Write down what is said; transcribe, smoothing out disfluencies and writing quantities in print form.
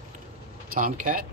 Tomcat.